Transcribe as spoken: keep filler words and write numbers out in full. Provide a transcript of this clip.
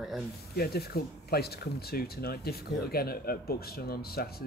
End. Yeah, difficult place to come to tonight. Difficult Yeah. again at, at Buxton on Saturday.